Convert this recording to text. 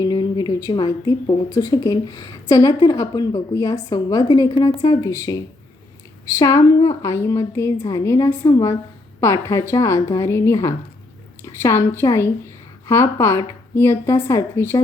नवीन व्हिडिओची माहिती पोहोचू शकेल. चला तर आपण बघूया संवाद लेखनाचा विषय. श्याम व आईमध्ये झालेला संवाद पाठाच्या आधारे लिहा. श्यामची आई हा पाठ इयत्ता सातवीच्या.